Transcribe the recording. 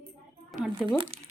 আর দেবো।